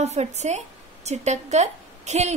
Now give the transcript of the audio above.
फटाफट से छिटक कर खिल।